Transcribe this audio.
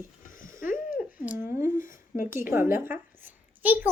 หนูกี่ขวบแล้วคะ 4.